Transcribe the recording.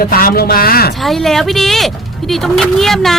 จะตามเรามา ใช่แล้วพี่ดี พี่ดีต้องเงียบๆนะ